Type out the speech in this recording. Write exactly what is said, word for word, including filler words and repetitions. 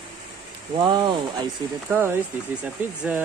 Wow, I see the toys. This is a pizza.